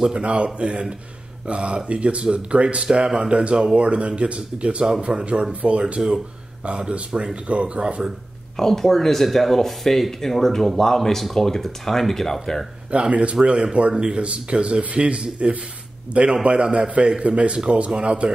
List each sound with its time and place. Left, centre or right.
0.2 s speech: right
5.8 s speech: right
8.5 s speech: centre
12.9 s speech: right